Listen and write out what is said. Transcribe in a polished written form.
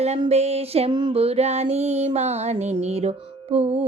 లంబే Shambhurani మానినిరో.